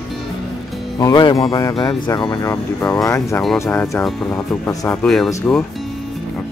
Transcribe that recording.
Monggo yang mau tanya-tanya bisa komen kolom di bawah, insya Allah saya jawab satu persatu ya bosku.